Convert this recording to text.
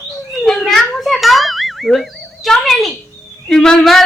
એનું નામ શું છે કહું? ચમેલી. ઈ મારી.